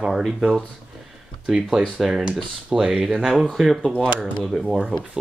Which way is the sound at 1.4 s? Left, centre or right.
Right.